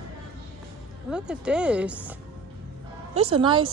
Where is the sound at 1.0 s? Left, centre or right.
Centre.